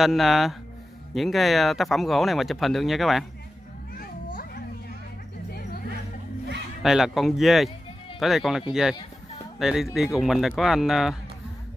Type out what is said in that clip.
Lên những cái tác phẩm gỗ này mà chụp hình được nha các bạn. Đây là con dê, tới đây con là con dê. Đây đi cùng mình là có anh.